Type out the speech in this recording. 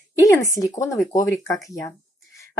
Или на силиконовый коврик, как я.